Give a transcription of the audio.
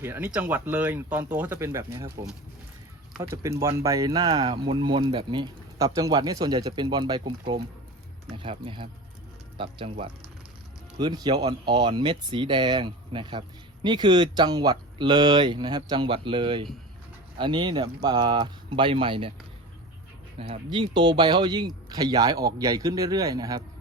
เห็นอันนี้จังหวัดเลยตอนโตเขาจะเป็นแบบนี้ครับผม เขาจะเป็นบอลใบหน้ามนๆแบบนี้ ตับจังหวัดนี่ส่วนใหญ่จะเป็นบอลใบกลมๆนะครับนี่ครับ ตับจังหวัด พื้นเขียวอ่อนๆเม็ดสีแดงนะครับ นี่คือจังหวัดเลยนะครับ จังหวัดเลย อันนี้เนี่ย ใบใหม่เนี่ย นะครับ ยิ่งโตใบเขายิ่งขยายออกใหญ่ขึ้นเรื่อยๆนะครับ